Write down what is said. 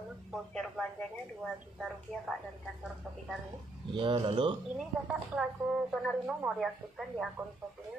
Voucher belanjanya 2 juta rupiah Pak dari kantor Shopee kami. Ya, lalu? Ini Bapak selaku penerima mau diaktifkan di akun Shopee-nya.